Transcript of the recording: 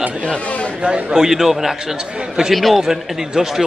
Yeah. Or your northern accents, because you're northern and industrial.